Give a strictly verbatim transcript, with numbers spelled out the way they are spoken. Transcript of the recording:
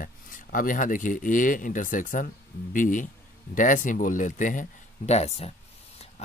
अब यहाँ देखिए A intersection B dash ही बोल लेते हैं, डैश है।